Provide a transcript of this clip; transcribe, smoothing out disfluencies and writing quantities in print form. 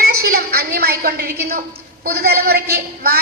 വായനാശീലം അന്യമായിക്കൊണ്ടിരിക്കുന്നു. പുതുതലമുറയ്ക്ക്.